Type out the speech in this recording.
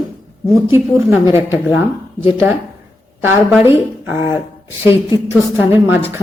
মতিপুর নামের একটা গ্রাম, যেটা তার বাড়ি আর সেই তীর্থস্থানের মাঝখানে।